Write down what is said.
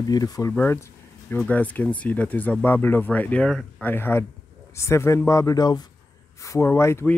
Beautiful birds. You guys can see that is a Babeldoab right there. I had 7 Babeldoab, 4 white wing.